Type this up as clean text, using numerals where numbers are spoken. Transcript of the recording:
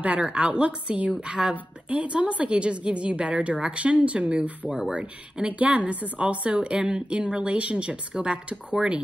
Better outlook. So you have, it's almost like it just gives you better direction to move forward. And again, this is also in relationships. Go back to courting.